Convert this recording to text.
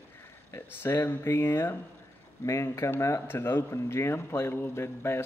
At 7 p.m., men come out to the open gym, play a little bit of basketball.